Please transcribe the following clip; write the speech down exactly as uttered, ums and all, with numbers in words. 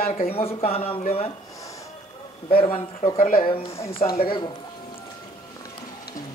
कहीं मोसू कहाँ नाम ले मैं बैरमान खड़ो कर ले इंसान लगेगो।